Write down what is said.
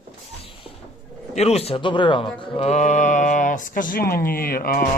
Іруся, добрий ранок. Скажи мені,